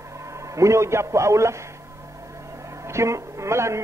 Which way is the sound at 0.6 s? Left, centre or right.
Right.